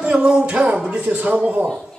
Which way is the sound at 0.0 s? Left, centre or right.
Centre.